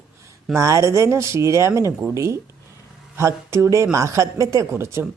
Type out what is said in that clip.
നാരദനും ശ്രീരാമനും കൂടി ഭക്തിയുടെ മാഹാത്മ്യത്തെക്കുറിച്ചും.